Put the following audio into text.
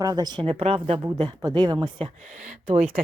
Правда чи неправда буде, подивимося. Той.